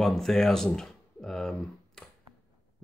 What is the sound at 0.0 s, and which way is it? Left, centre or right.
Speech, centre.